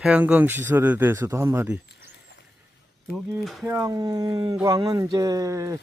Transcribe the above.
태양광 시설에 대해서도 한마디. 여기 태양광은 이제